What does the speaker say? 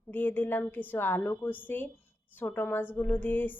দিয়ে দিলাম কিছু আলু কুচি, ছোটো মাছগুলো দিয়েছি।